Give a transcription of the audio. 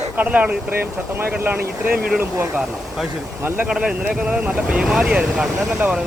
കടലാണ്, ഇത്രയും ശക്തമായ കടലാണ് ഇത്രയും വീടുകളും പോകാൻ കാരണം. അത് ശരി. നല്ല കടലാണ്. ഇന്നലെയൊക്കെ നല്ല പേമാരിയായിരുന്നു. കടലെന്നല്ല പറയുന്നത്.